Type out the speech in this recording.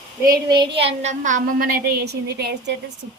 వేడి వేడి అన్నం మా అమ్మమ్మనైతే చేసింది. టేస్ట్ అయితే.